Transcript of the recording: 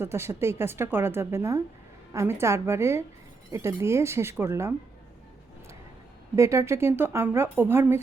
তার সাথে এই কাজটা করা যাবে না। আমি চারবারে এটা দিয়ে শেষ করলাম। বেটারটা কিন্তু আমরা ওভার মিক্স।